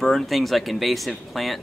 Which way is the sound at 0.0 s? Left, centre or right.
Centre.